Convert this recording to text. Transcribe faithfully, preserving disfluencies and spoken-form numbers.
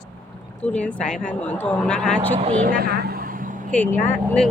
ทุเรียนสายพันธุ์หมอนทองนะคะ ชุดนี้นะคะ เข่งละ